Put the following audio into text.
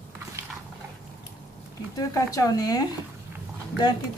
Kita kacau ni dan kita